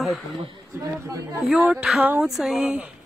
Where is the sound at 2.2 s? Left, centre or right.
Centre.